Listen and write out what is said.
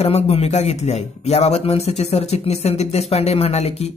आक्रमक भूमिका घेतली आहे. याबाबत मनसेचे सरचिटणीस संदीप देशपांडे म्हणाले की,